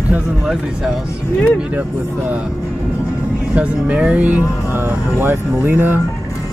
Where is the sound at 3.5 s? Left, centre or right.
Centre.